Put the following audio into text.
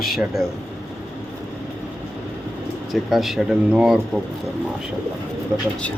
Saddle, checker saddle নর কবুতর, মাশাআল্লাহ কবুতরটা।